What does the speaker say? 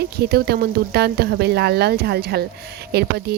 খেতেও তেমন দুর্দান্ত হবে, লাল লাল ঝাল ঝাল। এরপর দিয়ে